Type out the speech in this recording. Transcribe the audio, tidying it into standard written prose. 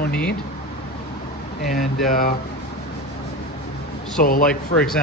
Need. And so like for example,